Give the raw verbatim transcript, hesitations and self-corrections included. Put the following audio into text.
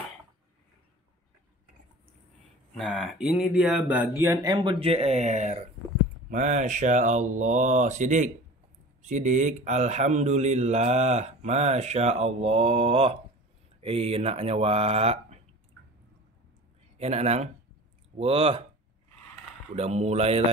Nah, ini dia bagian Embot J R. Masya Allah, Sidik. Sidik, alhamdulillah. Masya Allah. Enaknya, Wak. Enak, Nang. Wah, udah mulai lagi.